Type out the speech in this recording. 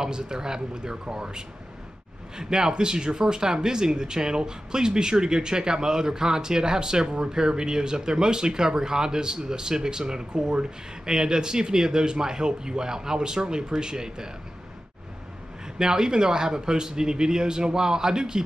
That they're having with their cars. Now, if this is your first time visiting the channel, please be sure to go check out my other content. I have several repair videos up there, mostly covering Hondas, the Civics, and an Accord, and see if any of those might help you out. And I would certainly appreciate that. Now, even though I haven't posted any videos in a while, I do keep